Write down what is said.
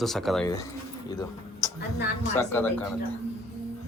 ಇದು ಸಕ್ಕತ್ತಾಗಿದೆ, ಇದು ಸಕ್ಕತ್ತಾಗಿ ಕಾಣುತ್ತೆ.